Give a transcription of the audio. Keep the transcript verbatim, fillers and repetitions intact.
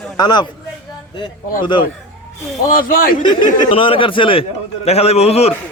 আনাফ উদাও। পলাশ ভাই। নয়নকার ছেলে দেখা যাবে হুজুর।